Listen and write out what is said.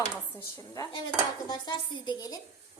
Almasın şimdi. Evet arkadaşlar, siz de gelin.